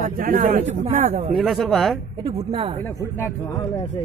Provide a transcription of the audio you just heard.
এইটো ভূতনাথ। নীলাচল পাহাৰ। এইটো ভূতনাথ। ভূতনাথ ধোঁৱা ওলাই আছে।